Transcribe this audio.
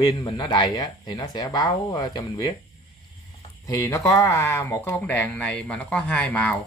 Pin mình nó đầy á thì nó sẽ báo cho mình biết. Thì nó có một cái bóng đèn này mà nó có hai màu.